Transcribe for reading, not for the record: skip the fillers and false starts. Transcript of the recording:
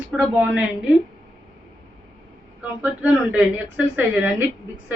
కూడా బాగున్నాయండి, కంఫర్ట్గానే ఉంటాయండి. ఎక్సెల్ సైజ్ అండి, అన్ని బిగ్ సైజ్.